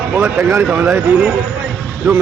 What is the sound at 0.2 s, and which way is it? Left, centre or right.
Speech, right.